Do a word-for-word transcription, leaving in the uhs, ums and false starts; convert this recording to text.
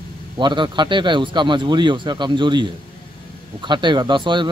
Worker खटेगा, उसका मजबूरी है, उसका कमजोरी है, वो खटेगा। दस।